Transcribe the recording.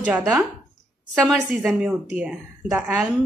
ज़्यादा summer season में होती है। The elm